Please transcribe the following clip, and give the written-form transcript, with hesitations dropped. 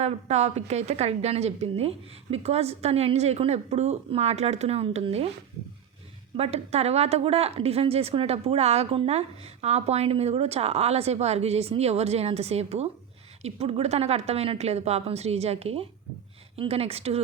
Topic అయితే కరెక్ట్గానే చెప్పింది. Because తను ఎండ్ చేయకుండా ఎప్పుడూ మాట్లాడుతూనే ఉంటుంది. బట్ తర్వాత కూడా డిఫెన్స్ చేసుకునేటప్పుడు కూడా ఆగకుండా ఆ పాయింట్ మీద కూడా చాలాసేపు ఆర్గ్యూ చేసింది, ఎవరు చేయనంతసేపు. ఇప్పుడు కూడా తనకు అర్థమైనట్లేదు పాపం శ్రీజకి. ఇంకా నెక్స్ట్.